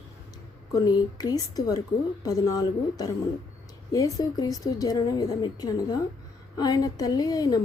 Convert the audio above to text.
కొని క్రీస్తు వరకు 14 తరములు. యేసుక్రీస్తు జనన విధమెట్లనగా, ఆయన తల్లి అయిన